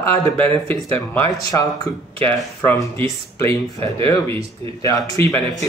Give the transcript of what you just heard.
What are the benefits that my child could get from this playing feather? Which there are three benefits.